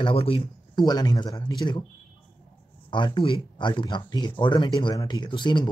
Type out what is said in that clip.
अलावा और कोई 2 वाला नहीं नजर आ रहा। नीचे देखो R2A R2B, हाँ ठीक है, ऑर्डर मेंटेन हो रहा है ना, ठीक है, तो सेम इन।